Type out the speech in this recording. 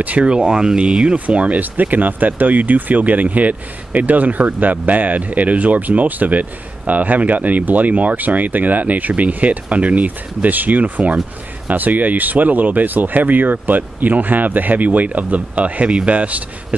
Material on the uniform is thick enough that though you do feel getting hit, it doesn't hurt that bad. It absorbs most of it. Haven't gotten any bloody marks or anything of that nature being hit underneath this uniform. So yeah, you sweat a little bit, it's a little heavier, but you don't have the heavy weight of the heavy vest.